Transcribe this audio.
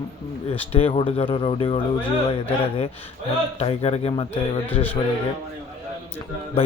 ಎಷ್ಟೇ ಹೊಡೆದರೂ ರೌಡಿಗಳು ಜೀವ ಹೆದರದೆ ಟೈಗರ್ಗೆ ಮತ್ತು ವಜ್ರೇಶ್ವರಿಗೆ.